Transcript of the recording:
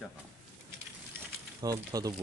他都不。